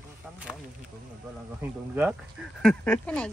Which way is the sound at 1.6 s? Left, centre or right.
Centre.